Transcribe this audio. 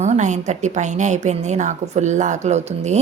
9:30 పైనే అయిపోయింది. నాకు ఫుల్ ఆకలి అవుతుంది.